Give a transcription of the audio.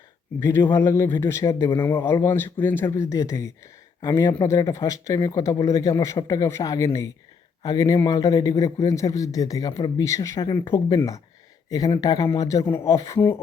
Video ভালো লাগলে video share দেবেন। আমরা অল বাংলাদেশে কুরিয়ার সার্ভিস দিয়ে থাকি। আমি আপনাদের একটা ফার্স্ট টাইমে কথা বলে রাখি, আমরা সব টাকা ব্যবসা আগে নেই, আগে নিয়ে মালটা রেডি করে কুরিয়ার সার্ভিস দিয়ে থাকি। আপনারা বিশ্বাস রাখেন, ঠকবেন না। এখানে টাকা মার যাওয়ার কোনো অপশন।